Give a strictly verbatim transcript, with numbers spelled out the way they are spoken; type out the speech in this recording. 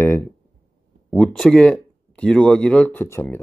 우측에 뒤로 가기를 터치합니다.